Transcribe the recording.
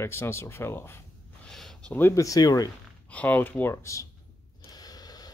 Sensor fell off. So a little bit theory how it works.